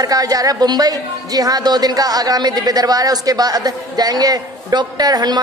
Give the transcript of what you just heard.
सरकार जा रहे हैं मुंबई। जी हाँ, 2 दिन का आगामी दिव्य दरबार है। उसके बाद जाएंगे डॉक्टर हनुमान।